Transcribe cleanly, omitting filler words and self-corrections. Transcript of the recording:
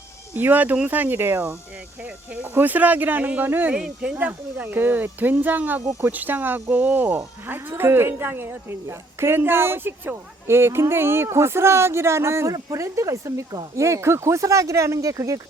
이화동산이래요. 예, 개인 고스락이라는 거는 개인 된장 공장이에요. 그 된장하고 고추장하고 아니, 주로 된장이에요, 된장. 그런데 된장하고 식초. 예, 근데 이 고스락이라는 브랜드가 있습니까? 예, 그 고스락이라는 게 그게.